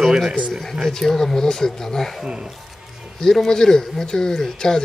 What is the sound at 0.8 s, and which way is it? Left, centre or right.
Speech, centre.